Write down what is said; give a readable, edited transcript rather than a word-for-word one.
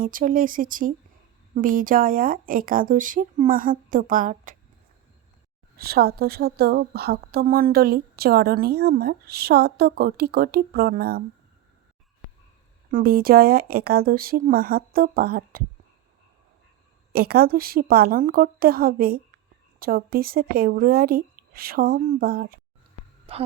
চলে এসেছি বিজয়া একাদশীর মাহাত্ম্য পাঠ। শত শত ভক্তমণ্ডলীর চরণে আমার শত কোটি কোটি প্রণাম। বিজয়া একাদশীর মাহাত্ম্য পাঠ। একাদশী পালন করতে হবে 24শে ফেব্রুয়ারি সোমবার।